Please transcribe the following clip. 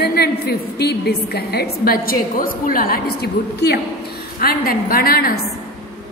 50 biscuits बच्चे को school वाला डिस्ट्रीब्यूट किया। And then bananas.